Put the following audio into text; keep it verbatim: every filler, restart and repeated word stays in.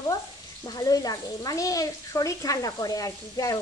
ভালোই লাগে, মানে শরীর ঠান্ডা করে আর কি। যাই হোক।